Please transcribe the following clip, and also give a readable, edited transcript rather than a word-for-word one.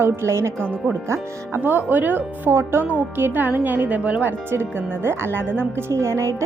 ഔട്ട്ലൈനൊക്കെ ഒന്ന് കൊടുക്കാം. അപ്പോൾ ഒരു ഫോട്ടോ നോക്കിയിട്ടാണ് ഞാൻ ഇതേപോലെ വരച്ചെടുക്കുന്നത്, അല്ലാതെ നമുക്ക് ചെയ്യാനായിട്ട്.